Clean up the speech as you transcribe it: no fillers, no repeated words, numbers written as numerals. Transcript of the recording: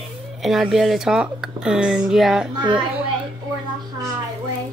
And I'd be able to talk, and yeah. My way or the highway.